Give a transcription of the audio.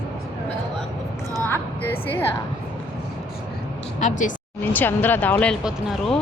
Of చేసి నుంచి అందరూ ఆ దావలో వెళ్ళిపోతున్నారు.